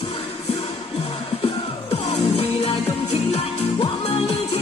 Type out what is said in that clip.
动起来，动起来，我们一起。